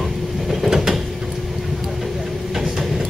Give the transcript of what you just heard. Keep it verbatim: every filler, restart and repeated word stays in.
(no speech)